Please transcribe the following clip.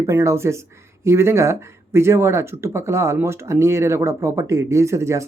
Independent houses, ఈ విధంగా విజయవాడ చుట్టుపక్కల ఆల్మోస్ట్ అన్ని ఏరియాలో కూడా ప్రాపర్టీ డీల్స్ అయితే చేస్తున్నారు.